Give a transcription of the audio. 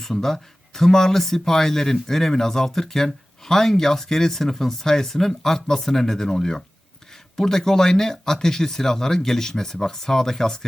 Tımarlı sipahilerin önemini azaltırken hangi askeri sınıfın sayısının artmasına neden oluyor? Buradaki olay ne? Ateşli silahların gelişmesi. Bak sağdaki askeri